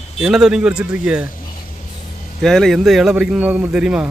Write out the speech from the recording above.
என்னதை நீங்கள் பறிச்சிட்டு இருக்கீங்க? தேயிலை எந்த இலை பறிக்கணும்னு உங்களுக்கு தெரியுமா?